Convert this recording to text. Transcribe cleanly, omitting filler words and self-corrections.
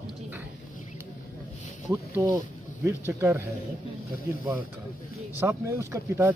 खुद तो वीर चक्कर है करगिल वार का, साथ में उसका पिता।